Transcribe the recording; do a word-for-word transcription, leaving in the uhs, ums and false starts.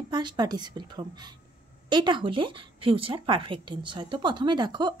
Past participle form, এটা হলে future perfect tense হয়। তো প্রথমে দেখো।